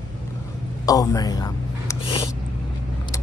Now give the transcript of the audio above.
Oh my God.